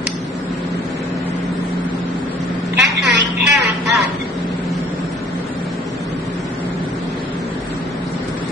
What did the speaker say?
Entering pairing mode.